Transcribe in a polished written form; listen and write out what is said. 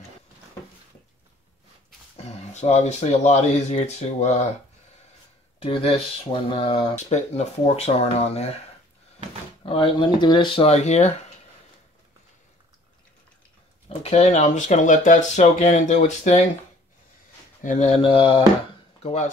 It's obviously a lot easier to do this when spit and the forks aren't on there. All right, let me do this side here. Okay, now I'm just going to let that soak in and do its thing. And then go out.